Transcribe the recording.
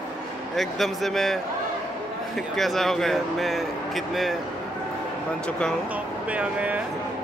एकदम से मैं कैसा हो गया, मैं कितने बन चुका हूँ, टॉप पे आ गया है।